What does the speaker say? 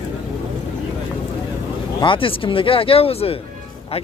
Matiz kimniki aka o'zi?